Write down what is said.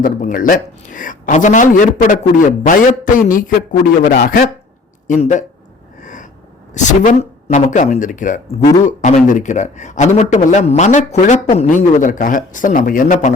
சந்தர்ப்பங்களில் அதனால் ஏற்படக்கூடிய பயத்தை நீக்கக்கூடியவராக இந்த சிவன் நமக்கு அமைந்திருக்கிறார், குரு அமைந்திருக்கிறார். அது மட்டுமல்ல, மனக்குழப்பம் நீங்குவதற்காக சார் நம்ம என்ன பண்ண?